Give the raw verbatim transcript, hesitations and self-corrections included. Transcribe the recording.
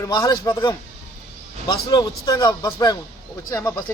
మహాలక్ష్మి పథకం బస్సులో ఉచితంగా బస్ ప్రయాణం వచ్చినాయమ్మా బస్సు.